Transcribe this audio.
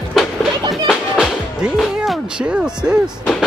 Damn, chill, sis.